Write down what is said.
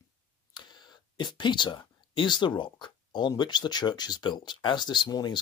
If Peter is the rock on which the church is built, as this morning's